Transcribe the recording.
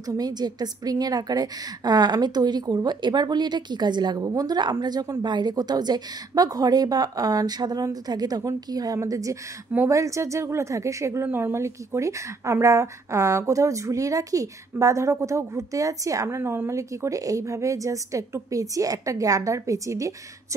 প্রথমেই যে একটা স্প্রিংয়ের আকারে আমি তৈরি করব। এবার বলি এটা কী কাজে লাগাবো। বন্ধুরা, আমরা যখন বাইরে কোথাও যাই বা ঘরে বা সাধারণত থাকি, তখন কি হয়, আমাদের যে মোবাইল চার্জারগুলো থাকে সেগুলো নর্মালি কি করি আমরা কোথাও ঝুলিয়ে রাখি, বা ধরো কোথাও ঘুরতে যাচ্ছি, আমরা নর্মালি কি করি এইভাবে জাস্ট একটু পেঁচিয়ে একটা গ্যাডার পেঁচিয়ে দিয়ে।